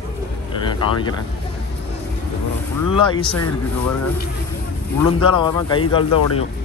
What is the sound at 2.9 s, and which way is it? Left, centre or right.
Speech, centre.